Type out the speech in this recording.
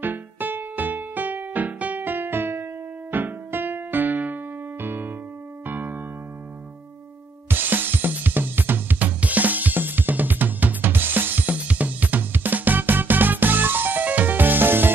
(no speech)